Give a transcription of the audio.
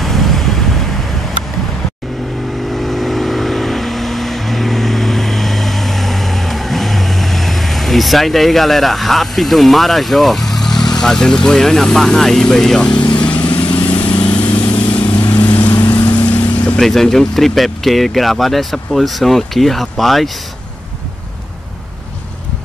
E sai daí, galera, rápido Marajó, fazendo Goiânia Parnaíba aí, ó. Tô precisando de um tripé, porque gravar dessa posição aqui, rapaz.